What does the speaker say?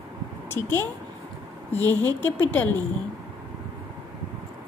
ठीक है, ये है कैपिटल ई।